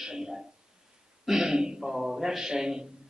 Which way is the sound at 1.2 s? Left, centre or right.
Centre.